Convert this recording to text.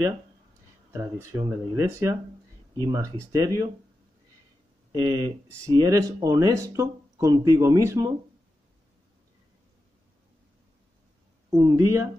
Tradición de la Iglesia y magisterio, si eres honesto contigo mismo, un día.